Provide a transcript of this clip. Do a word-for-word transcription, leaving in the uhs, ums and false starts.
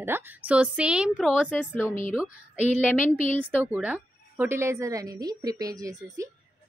కదా. So same ప్రాసెస్లో మీరు ఈ లెమన్ పీల్స్తో కూడా ఫర్టిలైజర్ అనేది ప్రిపేర్ చేసేసి.